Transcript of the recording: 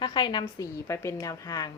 ถ้าใครนำสีไปเป็นแนวทาง